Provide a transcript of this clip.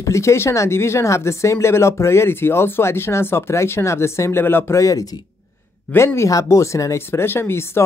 Multiplication and division have the same level of priority. Also, addition and subtraction have the same level of priority. When we have both in an expression, we start.